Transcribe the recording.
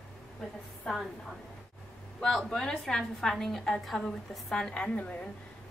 With a sun on it. Well, bonus round for finding a cover with the sun and the moon.